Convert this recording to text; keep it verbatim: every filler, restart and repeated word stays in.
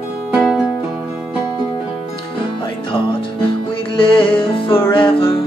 I thought we'd live forever.